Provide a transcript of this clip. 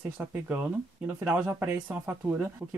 Está pegando. E no final já aparece uma fatura, o que